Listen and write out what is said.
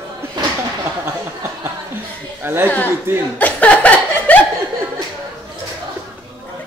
I like your team.